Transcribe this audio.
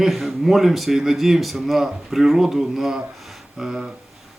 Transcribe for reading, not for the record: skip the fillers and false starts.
Мы молимся и надеемся на природу, на